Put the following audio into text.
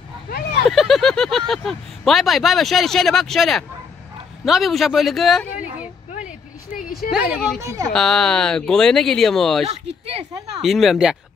Bay bay bay bay, şöyle şöyle bak şöyle. Ne yapıyor bu uşak böyle gı? Böyle yapıyor. İşine böyle geliyor çünkü. Ha, kolayına geliyormuş. Gitti sen. Bilmiyorum de.